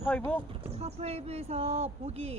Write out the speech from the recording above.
5? 파5에서 보기.